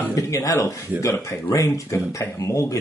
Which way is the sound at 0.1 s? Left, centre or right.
Left.